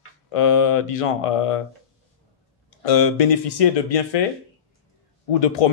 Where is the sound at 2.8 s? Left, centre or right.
Left.